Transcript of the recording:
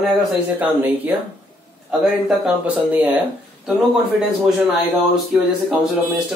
अगर सही से काम नहीं किया, अगर इनका काम पसंद नहीं आया तो no confidence motion आएगा और उसकी वजह से council of minister.